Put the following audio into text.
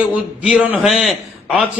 উদ্গীরণ হয়ে আছে।